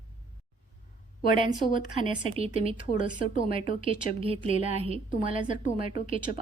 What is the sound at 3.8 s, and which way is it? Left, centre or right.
A woman's voice, centre.